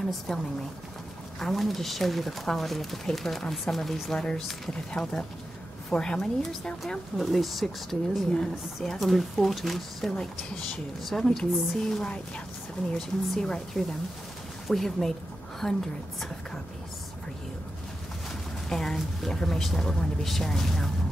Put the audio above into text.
Is filming me. I wanted to show you the quality of the paper on some of these letters that have held up for how many years now, Pam? Well, at least 60, isn't it? Yes. From the 40s. They're like tissue. You can 70 years. see right, yeah, 70 years. You can see right through them. We have made hundreds of copies for you. And the information that we're going to be sharing now.